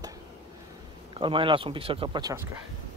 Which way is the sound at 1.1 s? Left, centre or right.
Centre.